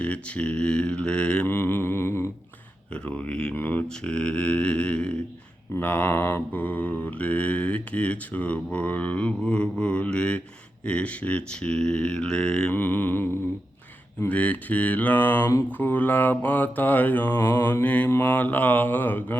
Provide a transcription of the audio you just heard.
এসেছিলেম রইনু চেয়ে, না বলে কিছু বলবো বলে এসেছিলেম। দেখিলাম খোলা বাতায়নে মালা।